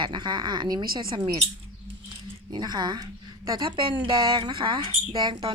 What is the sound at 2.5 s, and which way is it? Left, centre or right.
A woman's voice, centre.